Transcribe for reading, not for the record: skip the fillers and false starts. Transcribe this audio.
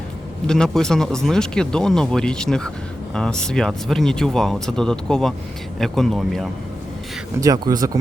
Де написано "знижки до новорічних свят". Зверніть увагу, це додаткова економія. Дякую за коментар.